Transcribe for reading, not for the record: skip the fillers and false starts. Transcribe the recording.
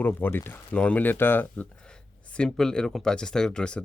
পুরো বডিটা নর্মালি এটা সিম্পল এরকম প্যাচেস থাকে ড্রেসের।